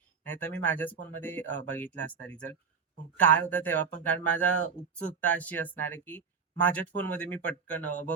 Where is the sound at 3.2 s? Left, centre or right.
Centre.